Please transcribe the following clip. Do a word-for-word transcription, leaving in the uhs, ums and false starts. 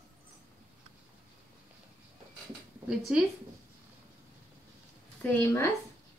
which is same as.